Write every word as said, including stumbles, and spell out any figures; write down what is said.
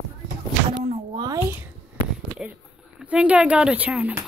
I don't know why. It, I think I gotta turn him.